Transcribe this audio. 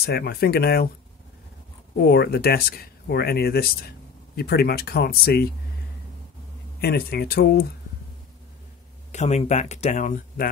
Say at my fingernail or at the desk or any of this, you pretty much can't see anything at all coming back down that.